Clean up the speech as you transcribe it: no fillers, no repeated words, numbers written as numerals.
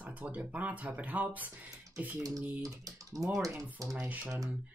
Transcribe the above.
I told you about. Hope it helps. If you need more information,